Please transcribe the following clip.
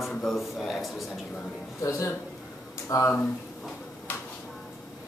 From both Exodus and Deuteronomy. Doesn't